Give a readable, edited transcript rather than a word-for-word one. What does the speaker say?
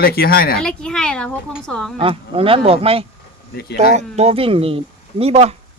เลขขี้ให้เนี่ย เลขขี้ให้ละ662 อ่ะน้องแนนบอกไหม เลขขี้ให้ ตัววิ่งนี่มีบ่